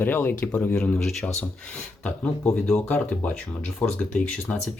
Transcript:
Матеріали, які перевірені вже часом. Так, ну по відеокарті бачимо GeForce GTX 16.